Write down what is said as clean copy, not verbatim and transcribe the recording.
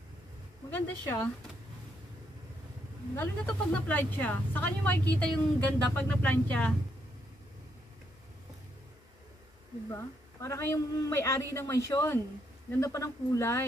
Maganda siya. Lalo na to pag na-plancha. Sa kanya makikita yung ganda pag na-plancha. Diba? Para kayong may-ari ng mansyon. Ganda pa ng kulay.